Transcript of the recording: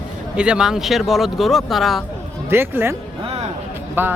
এই যে মাংসের বলদ গরু আপনারা দেখলেন বা।